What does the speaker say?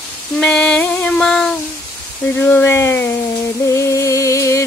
मैं माँ रुवैले।